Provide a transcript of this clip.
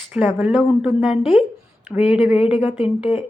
లెవెల్లో ఉంటుందండి. వేడి వేడిగా తింటే.